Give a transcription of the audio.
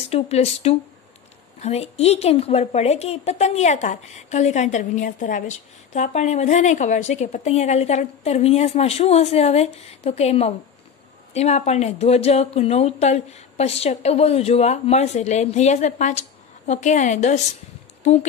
2 + 2. હવે એ કેમ ખબર પડે કે પતંગિયાકાર કલિકાંતર વિન્યાસ ધરાવે છે? તો આપણને બધાને ખબર છે કે પતંગિયા કલિકાંતર વિન્યાસમાં શું હશે હવે? તો કે એમાં આપણને ધ્વજક, નવતલ, પશ્ચક એવું બધું જોવા મળશે. એટલે એમ થઈ જશે 5. ઓકે, અને 10 પુંક.